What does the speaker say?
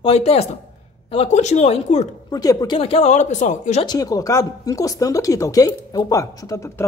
Ó, e testa. Ela continua em curto. Por quê? Porque naquela hora, pessoal, eu já tinha colocado encostando aqui, tá ok? Opa, deixa eu